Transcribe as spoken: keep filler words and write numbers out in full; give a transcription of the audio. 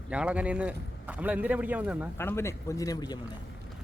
ഞങ്ങളങ്ങനെ ഇന്ന് നമ്മൾ എന്തിനാ പിടിക്കാൻ വന്നതാണ്? കണമ്പിനെ, കൊഞ്ചിനെ പിടിക്കാൻ വന്നേ.